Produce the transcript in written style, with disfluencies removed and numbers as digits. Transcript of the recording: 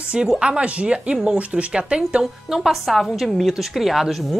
Consigo a magia e monstros que até então não passavam de mitos criados.